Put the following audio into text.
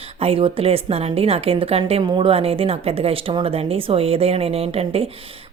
5 ఒత్తులు వేస్తున్నానండి. నాకు ఎందుకంటే 3 అనేది నాకు పెద్దగా ఇష్టం ఉండదండి. సో ఏదైనా నేను ఏంటంటే